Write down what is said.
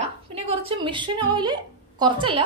പിന്നെ കുറച്ച് mission oil, കുറച്ചല്ല.